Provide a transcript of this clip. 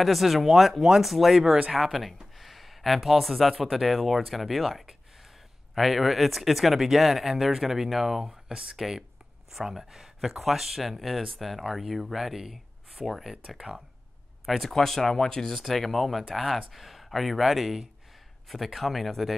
Decision once labor is happening. And Paul says that's what the day of the Lord is going to be like. Right? It's going to begin, and there's going to be no escape from it. The question is then, are you ready for it to come? Right? It's a question I want you to just take a moment to ask. Are you ready for the coming of the day